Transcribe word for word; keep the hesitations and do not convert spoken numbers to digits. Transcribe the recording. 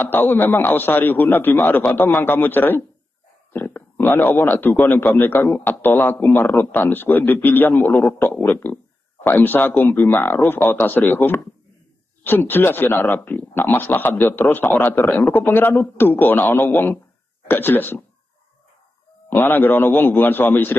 Atau memang أو تسريحهن بمعروف atau memang kamu cerai. Cerai. Mulane Allah nak duka ning bab nikah iku الطلاق مرتان. Kowe ndek pilihan mung loro tok urip iku. فإمساك بمعروف أو تسريح sing jelas ya nak rabi, nak maslahat dia terus, nak ora cerai. Mergo Pangeran duka nak ana wong gak jelas. Mulane anggere ana wong hubungan suami istri.